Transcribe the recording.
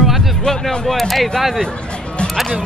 I just whooped them, boy. Hey, Zazie, I just